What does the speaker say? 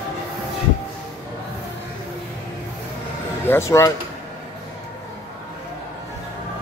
That's right.